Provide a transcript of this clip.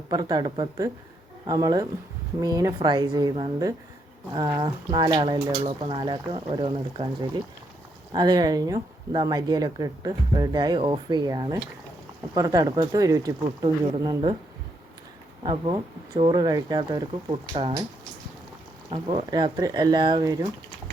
അപ്പുറത്തെ അടുപ്പത്ത് നമ്മൾ മീൻ ഫ്രൈ ചെയ്യുന്നുണ്ട്. നാലാളല്ലേ ഉള്ളൂ, അപ്പോൾ നാലാൾക്ക് ഓരോന്ന് എടുക്കാൻ ചൊല്ലി. അത് കഴിഞ്ഞു ഇതാ മല്ലിയിലൊക്കെ ഇട്ട് റെഡിയായി ഓഫ് ചെയ്യാണ്. അപ്പുറത്തെ അടുപ്പത്ത് ഒരു കുറ്റി പുട്ടും ചുടുന്നുണ്ട്. അപ്പോൾ ചോറ് കഴിക്കാത്തവർക്ക് പുട്ടാണ്. അപ്പോൾ രാത്രി എല്ലാവരും.